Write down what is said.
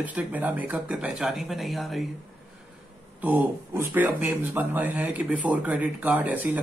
Lipstick बिना makeup के पहचान ही में नहीं आ रही है। तो उस पर अब मीम्स बन रहे हैं कि before credit card ऐसी।